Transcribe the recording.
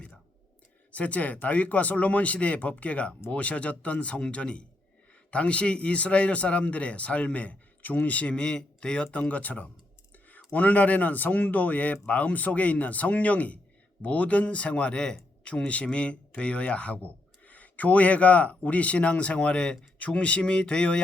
셋째, 다윗과 솔로몬 시대의 법궤가 모셔졌던 성전이 당시 이스라엘 사람들의 삶의 중심이 되었던 것처럼 오늘날에는 성도의 마음속에 있는 성령이 모든 생활의 중심이 되어야 하고 교회가 우리 신앙생활의 중심이 되어야